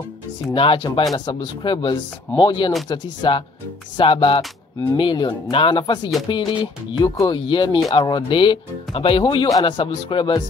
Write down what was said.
Sinach ambaye ana subscribers 1.97 million, na nafasi ya pili yuko Yemi Alade ambaye huyu ana subscribers.